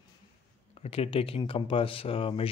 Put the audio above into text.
Okay, taking compass measure.